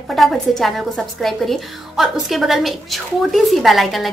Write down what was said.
फटाफट से चैनल को सब्सक्राइब करिए और उसके बगल में एक छोटी सी बेल आइकन लगी।